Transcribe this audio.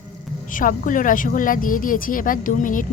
সবগুলো রসগোল্লা দিয়ে দিয়েছি। এবার 2 মিনিট।